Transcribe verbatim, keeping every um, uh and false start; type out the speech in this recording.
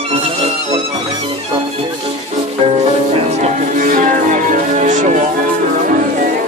And then there's a point where a man says, "Zapateo," we took that stuff to the show off, you know?